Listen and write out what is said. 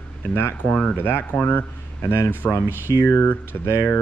In that corner to that corner, and then from here to there.